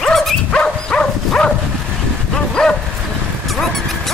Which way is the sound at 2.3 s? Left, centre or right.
Centre.